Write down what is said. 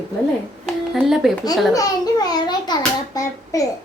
അല്ലേ? നല്ല പേപ്പിൾ കളർ. എന്റെ favourite colour purple.